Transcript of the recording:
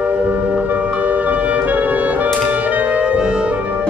(no speech)